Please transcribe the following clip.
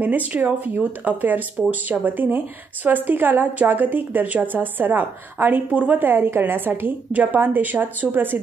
Ministry of youth affair स्पोर्ट्सच्या वतीने स्वस्तिकाला जागतिक दर्जाचा सराव आणि पूर्वतयारी करण्यासाठी जपान देशात सुप्रसिद्ध.